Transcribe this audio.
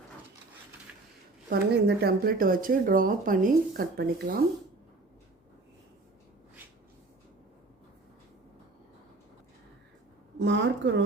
பாருங்கள், இந்த டெம்ப்ளேட்டை வச்சு ட்ரா பண்ணி கட் பண்ணிக்கலாம். மார்க்.